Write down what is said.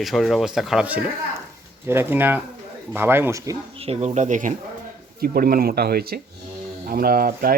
শরীরের অবস্থা খারাপ ছিল, যেটা কিনা ভাবাই মুশকিল। সেই গরুটা দেখেন কি পরিমাণ মোটা হয়েছে। আমরা প্রায়।